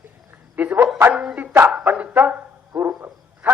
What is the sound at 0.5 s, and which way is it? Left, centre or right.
Speech, right.